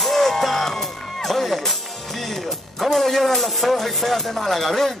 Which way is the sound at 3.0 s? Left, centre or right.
Centre.